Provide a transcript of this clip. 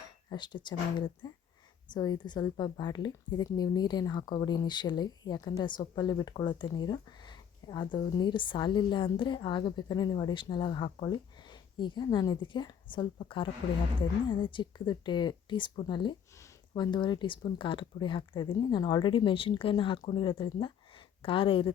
ಅಷ್ಟು ಚೆನ್ನಾಗಿರುತ್ತೆ. ಸೊ ಇದು ಸ್ವಲ್ಪ ಬಾಡಲಿ. ಇದಕ್ಕೆ ನೀವು ನೀರೇನು ಹಾಕೋಬೇಡಿ ಇನಿಷಿಯಲಿ, ಯಾಕಂದರೆ ಸೊಪ್ಪಲ್ಲಿ ಬಿಟ್ಕೊಳ್ಳುತ್ತೆ ನೀರು. ಅದು ನೀರು ಸಾಲಿಲ್ಲ ಅಂದರೆ ಆಗ ಬೇಕಾದ್ರೆ ನೀವು ಅಡಿಷ್ನಲಾಗಿ ಹಾಕ್ಕೊಳ್ಳಿ. ಈಗ ನಾನು ಇದಕ್ಕೆ ಸ್ವಲ್ಪ ಖಾರ ಪುಡಿ ಹಾಕ್ತಾಯಿದ್ದೀನಿ. ಅಂದರೆ ಚಿಕ್ಕದು ಟೀ ಸ್ಪೂನಲ್ಲಿ 1.5 ಟೀ ಸ್ಪೂನ್ ಖಾರ ಪುಡಿ ಹಾಕ್ತಾಯಿದ್ದೀನಿ. ನಾನು ಆಲ್ರೆಡಿ ಮೆಣಸಿನ್ಕಾಯಿನ ಹಾಕ್ಕೊಂಡಿರೋದ್ರಿಂದ ಖಾರ ಇರುತ್ತೆ.